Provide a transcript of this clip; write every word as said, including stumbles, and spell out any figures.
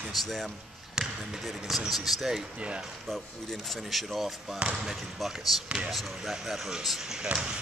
Against them than we did against N C State. Yeah. But we didn't finish it off by making buckets. Yeah. So that, that hurt us. Okay.